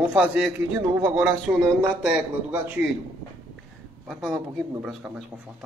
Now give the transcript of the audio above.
Vou fazer aqui de novo, agora acionando na tecla do gatilho. Pode falar um pouquinho para o meu braço ficar mais confortável.